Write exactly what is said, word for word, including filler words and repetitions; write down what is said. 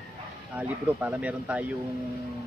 uh, libro para meron tayong